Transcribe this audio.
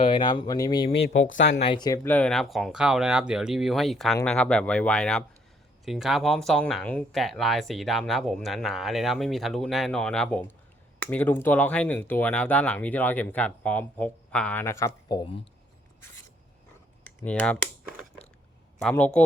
ยนะครับวันนี้มีมีดพกสั้นในเคปเลอร์นะครับของเข้านะครับ เดี๋ยวรีวิวให้อีกครั้งนะครับ แบบไวๆนะครับ สินค้าพร้อมซองหนังแกะลายสีดำนะครับผมหนาๆเลยนะครับไม่มีทะลุแน่นอนนะครับผม มีกระดุมตัวล็อกให้ 1 ตัวนะครับ ด้านหลังมีที่ร้อยเข็มขัดพร้อมพกพานะครับผม นี่ครับ ปั๊มโลโก้